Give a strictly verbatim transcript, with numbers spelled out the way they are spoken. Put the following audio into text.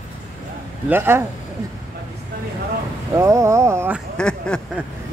لا. باكستاني حرام. آه.